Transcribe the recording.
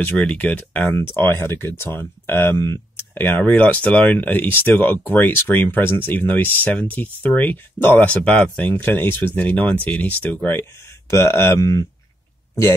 Was really good, and I had a good time. Again, I really like Stallone. He's still got a great screen presence, even though he's 73. Not that's a bad thing. Clint Eastwood's nearly 90, and he's still great. But yeah,